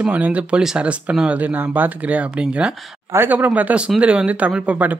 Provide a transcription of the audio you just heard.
அவனை வந்து police arrest பண்ண வருது, நான் பார்த்துக்கிறேன் அப்படிங்கிறேன். அதுக்கப்புறம் பார்த்தா சுந்தரி வந்து தமிழ் பாப்பாட்ட.